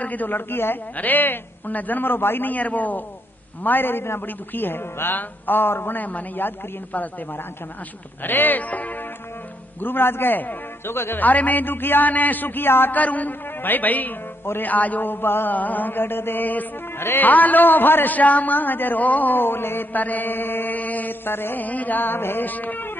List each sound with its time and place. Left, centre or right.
0.0 s a man's voice: left
0.9 s a man's voice: left
3.6 s a man's voice: left
8.2 s a man's voice: left
9.8 s a man's voice: left
11.1 s a man's voice: left
12.9 s a man's voice: left
15.5 s a man's voice: left
17.0 s a man's voice: left
17.3 s a man's voice: left
21.6 s a man's voice: left
22.5 s a man's voice: left